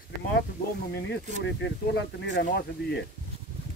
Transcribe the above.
Exprimat domnul ministru referitor la întâlnirea noastră de ieri.